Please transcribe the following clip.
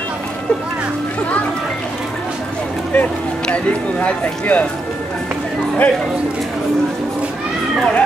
Lại đi cùng hai sánh chưa?